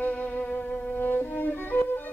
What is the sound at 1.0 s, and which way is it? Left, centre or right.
Violin, left.